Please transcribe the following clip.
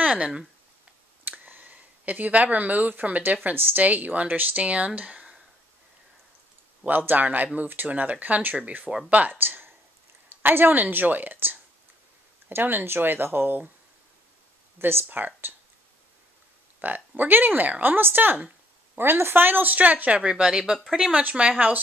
And if you've ever moved from a different state, you understand. Well, darn, I've moved to another country before, but I don't enjoy it. I don't enjoy the whole this part. But we're getting there, almost done. We're in the final stretch, everybody, but pretty much my house